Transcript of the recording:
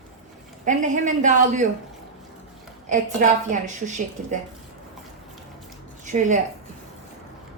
Ben de hemen dağılıyor. Etraf yani şu şekilde. Şöyle.